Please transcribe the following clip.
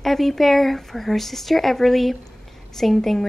Evie Bear for her sister Everly. Same thing with